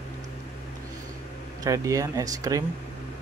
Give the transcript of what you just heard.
Radiant es krim.